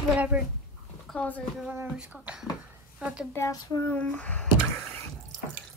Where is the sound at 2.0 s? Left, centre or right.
Centre.